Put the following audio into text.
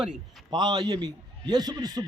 ఏమి యేసుక్రీస్తు.